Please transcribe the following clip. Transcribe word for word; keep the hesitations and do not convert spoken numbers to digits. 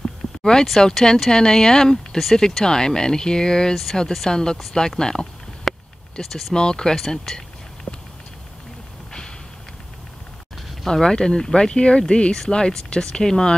Right, so ten ten A M Pacific time, and here's how the sun looks like now. Just a small crescent. All right, and right here, these lights just came on.